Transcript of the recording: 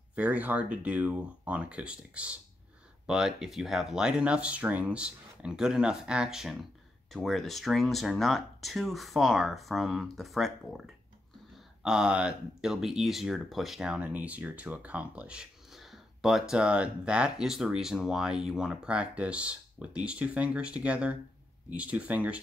Very hard to do on acoustics. But if you have light enough strings and good enough action to where the strings are not too far from the fretboard, it'll be easier to push down and easier to accomplish. But that is the reason why you want to practice with these two fingers together, these two fingers.